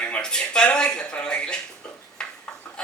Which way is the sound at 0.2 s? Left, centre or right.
Centre.